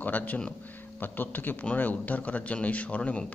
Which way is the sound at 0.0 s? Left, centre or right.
Left.